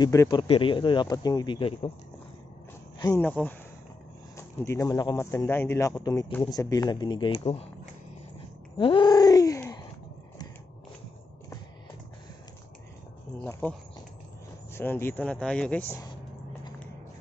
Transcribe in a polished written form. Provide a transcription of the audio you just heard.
Libre Porfirio. Ito dapat yung ibigay ko. Ay nako. Hindi naman ako matanda. Hindi lang ako tumitingin sa bill na binigay ko. Ay! Nako. So nandito na tayo, guys.